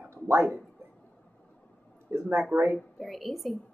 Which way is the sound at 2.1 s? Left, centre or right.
Right.